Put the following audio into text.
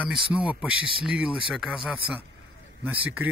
Нами снова посчастливилось оказаться на секрет.